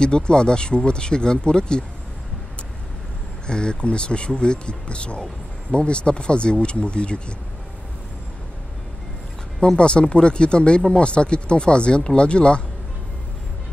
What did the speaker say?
Do outro lado, a chuva tá chegando por aqui. É, começou a chover aqui, pessoal. Vamos ver se dá para fazer o último vídeo aqui. Vamos passando por aqui também para mostrar o que estão fazendo pro lado de lá.